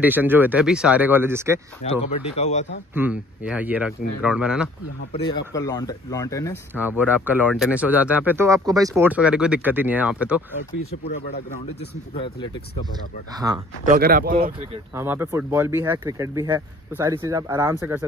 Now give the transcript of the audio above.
जो हुए थे अभी सारे कॉलेजेस के। तो कबड्डी का हुआ था। यहाँ ये रहा ग्राउंड बना ना, यहाँ पर ये आपका लॉन टेनिस। हाँ वो आपका लॉन टेनिस हो जाता है यहाँ पे। तो आपको भाई स्पोर्ट्स वगैरह कोई दिक्कत ही नहीं है यहाँ पे तो। और पीछे पूरा बड़ा ग्राउंड है जिसमें पूरा एथलेटिक्स का भरा पड़ा है। हाँ तो अगर आपको हाँ वहाँ पे फुटबॉल भी है, क्रिकेट भी है, तो सारी चीज़ आप आराम से कर सकते।